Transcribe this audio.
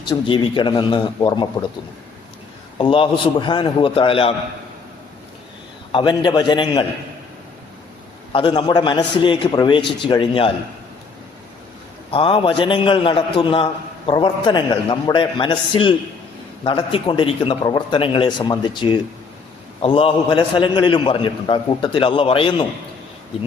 ജീവിക്കണമെന്ന് ഓർമ്മപ്പെടുത്തുന്നു. അള്ളാഹു സുബ്ഹാനഹു വ തആല അവന്റെ വചനങ്ങൾ അത് നമ്മുടെ മനസ്സിലേക്ക് പ്രവേശിച്ചു കഴിഞ്ഞാൽ ആ വചനങ്ങൾ നടത്തുന്ന പ്രവർത്തനങ്ങൾ, നമ്മുടെ മനസ്സിൽ നടത്തിക്കൊണ്ടിരിക്കുന്ന പ്രവർത്തനങ്ങളെ സംബന്ധിച്ച് അള്ളാഹു പല സ്ഥലങ്ങളിലും പറഞ്ഞിട്ടുണ്ട്. ആ കൂട്ടത്തിൽ അള്ളാഹ് പറയുന്നു,